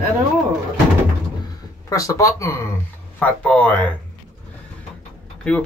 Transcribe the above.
At all. Press the button, fat boy. You were